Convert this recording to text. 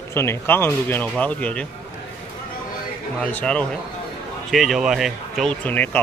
151 રૂપિયાનો ભાવ થયો છે. માલ સારો છે, જવા છે 1451.